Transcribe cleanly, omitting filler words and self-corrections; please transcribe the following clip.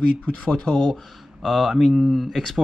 Vidput Photo, I mean export.